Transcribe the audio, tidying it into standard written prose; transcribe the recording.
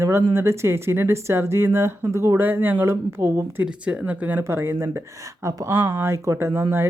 ഇവിടെ നിന്നിട്ട് ചേച്ചീനെ ഡിസ്ചാർജ് ചെയ്യുന്ന ഇത് കൂടെ ഞങ്ങളും പോവും തിരിച്ച് എന്നൊക്കെ ഇങ്ങനെ പറയുന്നുണ്ട്. അപ്പോൾ ആ ആയിക്കോട്ടെ, നന്നായി.